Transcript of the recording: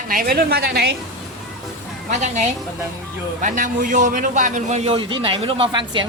ไหนวัยรุ่นมาจากไหน มาจากไหน บันดังมูโย บ้านนางมูโยไม่รู้บ้านเป็นมูโยอยู่ที่ไหนไม่รู้มาฟังเสียง